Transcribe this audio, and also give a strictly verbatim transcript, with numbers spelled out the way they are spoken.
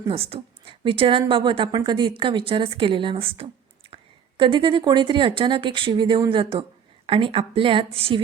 नसतो. विचारांबाबत आपण कधी इतका विचारच केलेला नसतो. कधीकधी कोणीतरी अचानक एक शिवी देऊन जातो आणि आपल्यात शिवी.